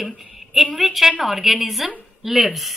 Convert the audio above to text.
In which an organism lives.